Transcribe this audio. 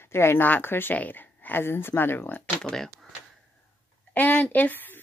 They are not crocheted, as in some other people do. And if